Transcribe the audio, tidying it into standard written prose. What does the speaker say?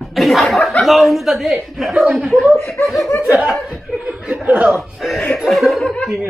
लाउनु त दे. तिमी।